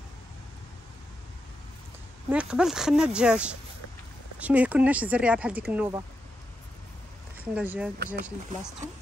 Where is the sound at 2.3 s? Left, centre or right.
Centre.